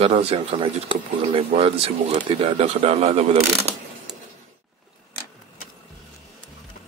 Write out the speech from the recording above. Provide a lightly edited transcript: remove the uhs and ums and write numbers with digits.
Sekarang saya akan lanjut ke pengeleman, semoga tidak ada kendala teman-teman.